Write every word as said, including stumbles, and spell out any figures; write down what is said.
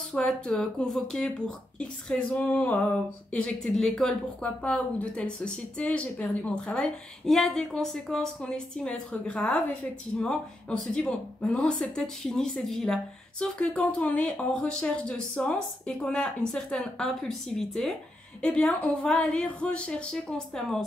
Soit euh, convoqué pour X raisons, euh, éjecté de l'école, pourquoi pas, ou de telle société, j'ai perdu mon travail. Il y a des conséquences qu'on estime être graves, effectivement. Et on se dit, bon, maintenant c'est peut-être fini cette vie-là. Sauf que quand on est en recherche de sens et qu'on a une certaine impulsivité, eh bien, on va aller rechercher constamment.